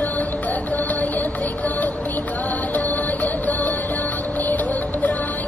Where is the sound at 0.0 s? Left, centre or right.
Left.